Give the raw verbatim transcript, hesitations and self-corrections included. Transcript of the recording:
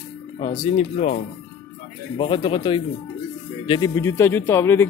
Ha, sini peluang. Beratus-ratus ribu. Jadi berjuta-juta boleh dia.